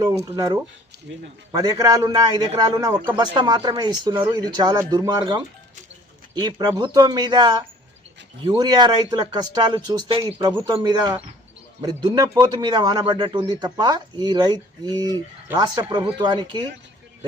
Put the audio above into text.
ఉంటున్నారు. 10 ఎకరాలున్నా 5 ఎకరాలున్నా ఒక్క బస్తా మాత్రమే ఇస్తున్నారు. ఇది చాలా దుర్మార్గం. ఈ ప్రభుత్వం మీద యూరియా రైతుల కష్టాలు చూస్తే ఈ ప్రభుత్వం మీద మరి దున్నపోతు మీద వానబడ్డట్టు ఉంది తప్ప ఈ రాష్ట్ర ప్రభుత్వానికి.